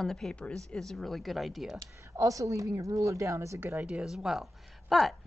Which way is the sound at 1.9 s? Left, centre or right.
Right.